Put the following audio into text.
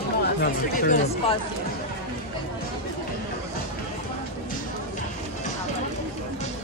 It's spicy.